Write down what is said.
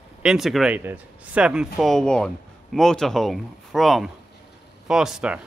Integrated 741 motorhome from Foster.